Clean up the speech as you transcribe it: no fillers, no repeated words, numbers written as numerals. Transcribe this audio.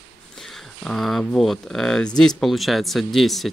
Вот. Здесь получается 10.